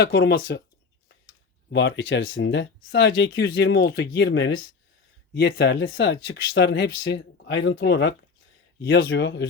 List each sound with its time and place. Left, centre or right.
0.0 s speech: left
1.7 s speech: left